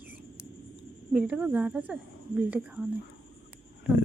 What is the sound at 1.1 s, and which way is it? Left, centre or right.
Speech, centre.